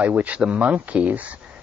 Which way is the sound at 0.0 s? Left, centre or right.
Right.